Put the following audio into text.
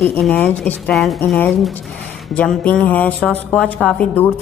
Enhance strength, enhance jumping है। सॉस्क्वॉच काफ़ी दूर।